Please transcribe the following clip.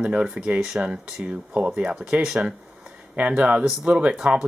The notification to pull up the application. And this is a little bit complicated.